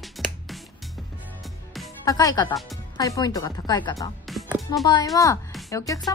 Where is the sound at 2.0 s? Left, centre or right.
Centre.